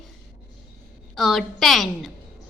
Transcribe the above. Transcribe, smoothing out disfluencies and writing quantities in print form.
10.